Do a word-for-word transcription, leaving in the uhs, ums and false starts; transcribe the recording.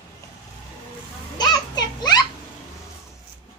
Yes, chocolate.